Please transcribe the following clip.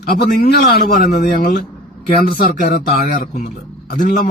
അപ്പൊ നിങ്ങളാണ് പറയുന്നത് ഞങ്ങൾ കേന്ദ്ര സർക്കാരിനെ താഴെ ഇറക്കുന്നുള്ളത്. അതിനുള്ള